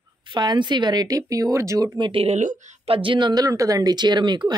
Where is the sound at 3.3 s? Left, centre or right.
Right.